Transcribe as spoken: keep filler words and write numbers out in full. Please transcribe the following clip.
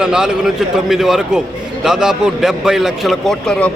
నాలుగు నుంచి తొమ్మిది వరకు దాదాపు డెబ్బై లక్షల కోట్ల.